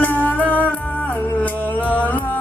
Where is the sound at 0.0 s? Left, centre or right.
Left.